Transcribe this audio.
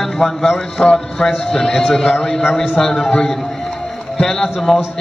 One very short question. It's a very, very seldom breed. Tell us the most